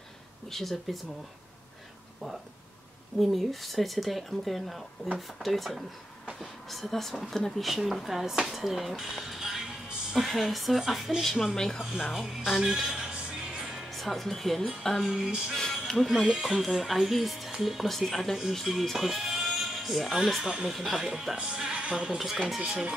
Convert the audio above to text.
Which is abysmal, but we move. So today I'm going out with Dotun, so that's what I'm going to be showing you guys today. Okay, so I finished my makeup now and that's how it's looking. With my lip combo, I used lip glosses I don't usually use because yeah, I want to start making a habit of that rather than just going to the same.